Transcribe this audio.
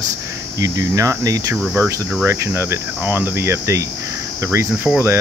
You do not need to reverse the direction of it on the VFD. The reason for that